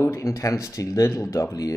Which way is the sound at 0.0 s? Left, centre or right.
Left.